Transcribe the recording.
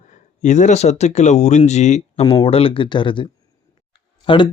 இதர சத்துக்களை உறிஞ்சி நம்ம உடலுக்கு தருது. அடுத்து.